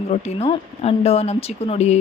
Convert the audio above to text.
Routine. And ನಮ್ಮ ಚಿಕ್ಕು ನೋಡಿ.